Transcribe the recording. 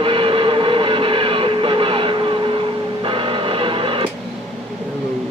Hello.